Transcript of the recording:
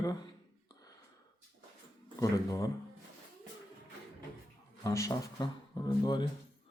Коридор. Одна шафка в коридорі.